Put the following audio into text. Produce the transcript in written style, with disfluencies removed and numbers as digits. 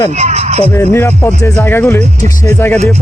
তবে নিরাপদ যে জায়গাগুলি ঠিক সেই জায়গা দিয়ে।